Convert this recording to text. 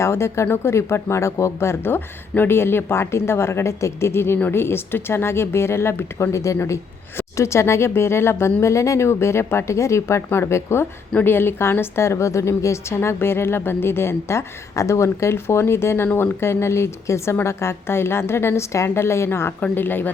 ಯಾವುದೇ ಕಾರಣಕ್ಕೂ ರಿಪಾಟ್ ಮಾಡೋಕ್ಕೆ ಹೋಗಬಾರ್ದು. ನೋಡಿ, ಅಲ್ಲಿ ಪಾಟಿಂದ ಹೊರಗಡೆ ತೆಗ್ದಿದ್ದೀನಿ ನೋಡಿ, ಎಷ್ಟು ಚೆನ್ನಾಗಿ ಬೇರೆಲ್ಲ ಬಿಟ್ಕೊಂಡಿದೆ ನೋಡಿ. ಎಷ್ಟು ಚೆನ್ನಾಗಿ ಬೇರೆಲ್ಲ ಬಂದಮೇಲೆ ನೀವು ಬೇರೆ ಪಾಟಿಗೆ ರೀಪಾಟ್ ಮಾಡಬೇಕು. ನೋಡಿ, ಅಲ್ಲಿ ಕಾಣಿಸ್ತಾ ಇರ್ಬೋದು ನಿಮಗೆ ಎಷ್ಟು ಚೆನ್ನಾಗಿ ಬೇರೆಲ್ಲ ಬಂದಿದೆ ಅಂತ. ಅದು ಒಂದು ಕೈಲಿ ಫೋನ್ ಇದೆ, ನಾನು ಒಂದು ಕೈನಲ್ಲಿ ಕೆಲಸ ಮಾಡೋಕ್ಕಾಗ್ತಾ ಇಲ್ಲ. ಅಂದರೆ ನಾನು ಸ್ಟ್ಯಾಂಡೆಲ್ಲ ಏನೂ ಹಾಕ್ಕೊಂಡಿಲ್ಲ ಇವತ್ತು.